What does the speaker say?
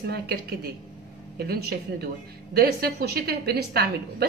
اسمها كركديه اللي انتوا شايفينه دوت، ده صيف وشتاء بنستعمله.